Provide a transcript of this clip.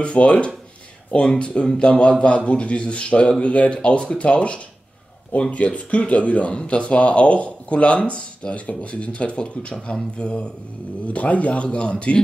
Volt. Und dann wurde dieses Steuergerät ausgetauscht und jetzt kühlt er wieder. Das war auch Kulanz. Da ich glaube, aus diesem Thetford-Kühlschrank haben wir 3 Jahre Garantie.